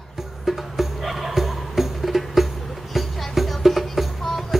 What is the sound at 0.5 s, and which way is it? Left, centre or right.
Music, centre.